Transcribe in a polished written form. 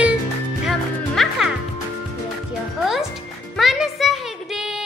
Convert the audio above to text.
Dhamaka with your host Manasa Hegde.